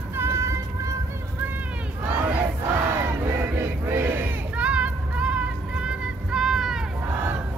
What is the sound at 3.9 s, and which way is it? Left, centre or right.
Crowd, right.